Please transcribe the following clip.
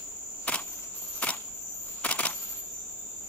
(no speech)